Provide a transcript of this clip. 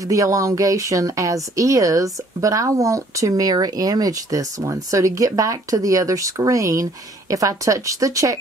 The elongation as is, but I want to mirror image this one. So to get back to the other screen, if I touch the check